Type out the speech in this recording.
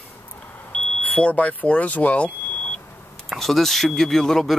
4x4 as well. So this should give you a little bit